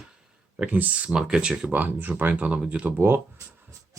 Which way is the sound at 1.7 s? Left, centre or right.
Right.